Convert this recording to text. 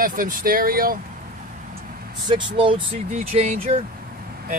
FM stereo, 6-load CD changer, and